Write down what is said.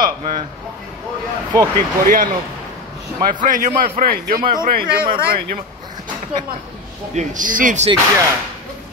Up, man. Fucking Coreano. My friend, you're my friend, you're my friend, you're my friend. You're my... You sheep 새끼야.